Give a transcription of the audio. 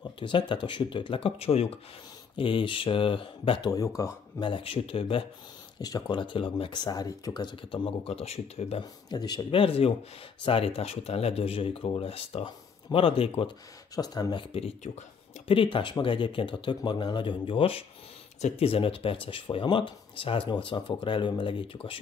A tüzet, tehát a sütőt lekapcsoljuk, és betoljuk a meleg sütőbe, és gyakorlatilag megszárítjuk ezeket a magokat a sütőbe. Ez is egy verzió, szárítás után ledörzsöljük róla ezt a maradékot, és aztán megpirítjuk. A pirítás maga egyébként a tökmagnál nagyon gyors, ez egy 15 perces folyamat, 180 fokra előmelegítjük a